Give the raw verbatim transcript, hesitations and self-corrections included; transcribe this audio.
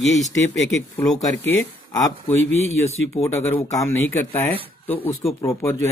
ये स्टेप एक एक फॉलो करके आप कोई भी U S B port अगर वो काम नहीं करता है तो उसको प्रॉपर जो है।